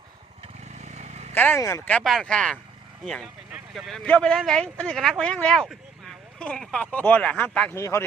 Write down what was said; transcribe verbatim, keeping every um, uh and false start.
กำลังกลับบ้านค่ะอหย่าง เกี่ยวไปไหนไหนตอนนี้ก็นักไปแห้งแล้ว บ่ล่ะห้ามตักหีเขาดิ